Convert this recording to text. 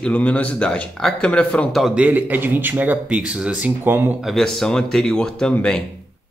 e luminosidade. A câmera frontal dele é de 20 megapixels, assim como a versão anterior também.